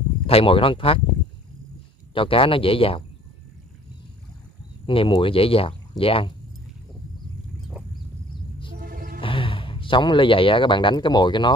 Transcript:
Thay mồi nó phát cho cá nó dễ vào, nghe mùi nó dễ vào, dễ ăn. Sống lên vậy các bạn đánh cái mồi cho nó.